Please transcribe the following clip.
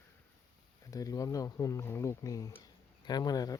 โดยรวมแล้วหุ่นของลูกนี่งามขนาดครับ